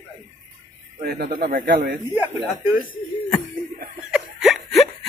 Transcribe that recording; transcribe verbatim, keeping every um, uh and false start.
Wes nonton begal wes. Iya, aku adus.